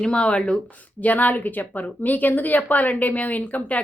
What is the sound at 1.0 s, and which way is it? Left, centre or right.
A woman's voice, left.